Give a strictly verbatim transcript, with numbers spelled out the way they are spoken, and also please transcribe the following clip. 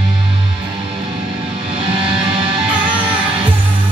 (no speech)